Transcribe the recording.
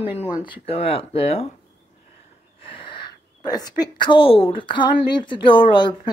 In once you go out there. But it's a bit cold. I can't leave the door open.